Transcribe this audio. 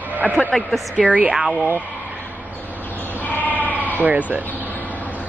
I put like the scary owl. Where is it?